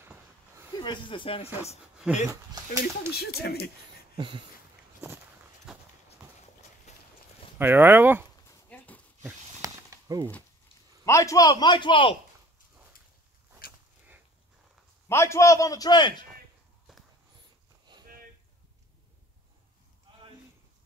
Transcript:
He raises his hand and says, hit, and then he fucking shoots at me. Are you alright, Elmo? Yeah. Oh. My 12, my 12! My 12 on the trench!